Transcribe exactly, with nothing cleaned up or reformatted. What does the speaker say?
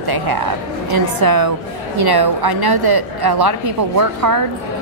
They have. And so, you know, I know that a lot of people work hard.